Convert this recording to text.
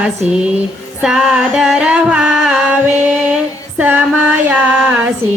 सादर व्हावे समयासी.